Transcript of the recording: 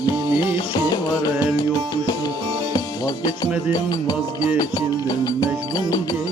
İnişi var her yokuşun. Vazgeçmedim, vazgeçildim, Mecnun.